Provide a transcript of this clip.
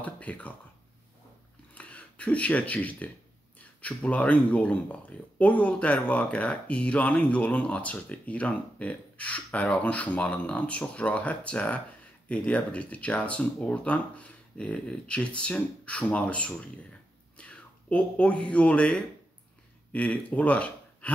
آدی PKK. تورکیه گیردی کی، بونلارین یولون باغلاییر. او یول، در واقع، ایرانین یولون آچیردی. ایران عراقین شمالیندان چوخ راحتجا ائلیه بیلیردی گلسین اورادان، گئتسین شمالی سوریه‌یه. او یولو اونلار هم